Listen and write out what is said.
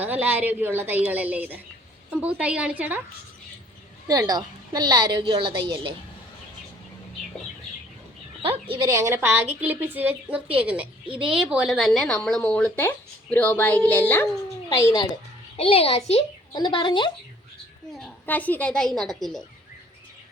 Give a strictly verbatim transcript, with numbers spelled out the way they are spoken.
നല്ല ആരോഗ്യമുള്ള തൈകളല്ലേ ഇത്. അമ്പൂ തൈ കാണിച്ചടാ. ഇത് കണ്ടോ, നല്ല ആരോഗ്യമുള്ള തൈയല്ലേ. അപ്പം ഇവരെ അങ്ങനെ പാകി കിളിപ്പിച്ച് നിർത്തിയേക്കുന്നത്. ഇതേപോലെ തന്നെ നമ്മൾ മുകളിലത്തെ ഗ്രോ ബാഗിലെല്ലാം തൈ നടും അല്ലേ കാശി? ഒന്ന് പറഞ്ഞേ, കാശി തൈ നടത്തില്ലേ?